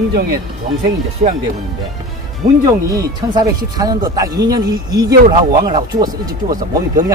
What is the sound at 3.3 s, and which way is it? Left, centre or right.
A woman's voice, centre.